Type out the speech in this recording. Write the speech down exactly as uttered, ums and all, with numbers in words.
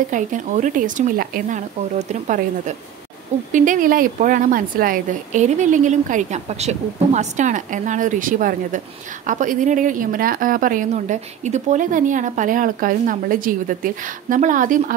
കഴിക്കാൻ ഒരു ടേസ്റ്റുമില്ല എന്നാണ് ഓരോരുത്തരും പറയുന്നത്. ഉപ്പിന്റെ വില ഇപ്പോഴാണ് മനസ്സിലായത്. എരിവില്ലെങ്കിലും കഴിക്കാം, പക്ഷെ ഉപ്പ് മസ്റ്റാണ് എന്നാണ് ഋഷി പറഞ്ഞത്. അപ്പോൾ ഇതിനിടയിൽ യമുന പറയുന്നുണ്ട്, ഇതുപോലെ തന്നെയാണ് പല ആൾക്കാരും നമ്മുടെ ജീവിതത്തിൽ. നമ്മൾ ആദ്യം